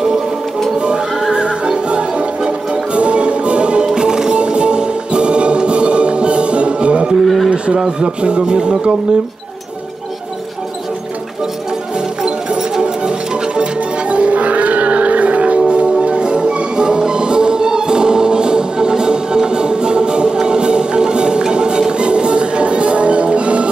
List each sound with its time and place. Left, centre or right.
0.7 s a sound: right
1.3 s music: right
3.9 s music: right
4.4 s music: right
7.2 s a sound: centre
7.4 s a sound: right
8.0 s music: right
12.8 s music: right
14.0 s music: right